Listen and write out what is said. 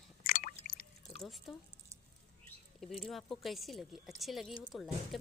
तो दोस्तों, ये वीडियो आपको कैसी लगी? अच्छी लगी हो तो लाइक।